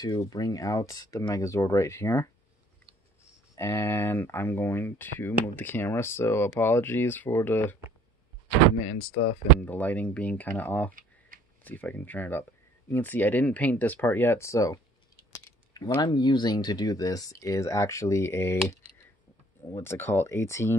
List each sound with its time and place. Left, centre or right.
0.0 s speech: left
3.5 s speech: left
9.6 s speech: left
15.3 s keys jangling: left
16.0 s speech: left
19.7 s speech: left